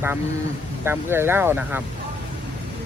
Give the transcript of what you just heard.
ตำเอื้อยเล่านะครับ